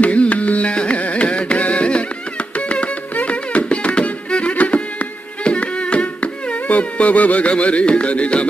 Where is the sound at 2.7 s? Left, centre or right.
Left.